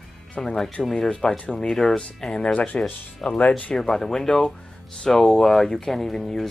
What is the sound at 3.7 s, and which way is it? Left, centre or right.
Speech, centre.